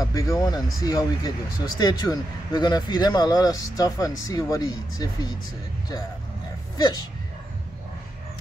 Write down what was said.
A bigger one and see how we can go. So stay tuned. We're gonna feed him a lot of stuff and see what he eats, if he eats it. Fish.